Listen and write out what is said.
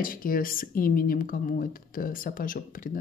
С именем, кому этот сапожок.